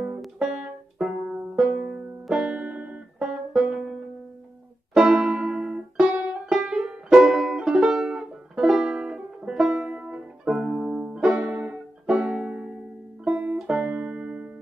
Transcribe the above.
(no speech)